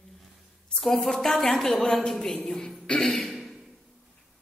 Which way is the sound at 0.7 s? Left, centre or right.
Centre.